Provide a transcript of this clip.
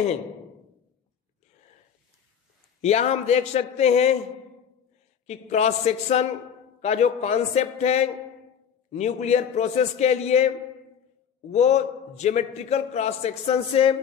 हैं। यहां हम देख सकते हैं कि क्रॉस सेक्शन का जो कॉन्सेप्ट है न्यूक्लियर प्रोसेस के लिए, वो geometrical cross section से।